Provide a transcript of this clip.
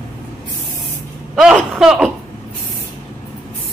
Oh!